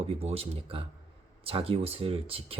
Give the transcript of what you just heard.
무엇입니까? 자기 옷을 지켜.